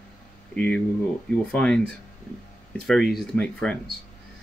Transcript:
You will find it's very easy to make friends.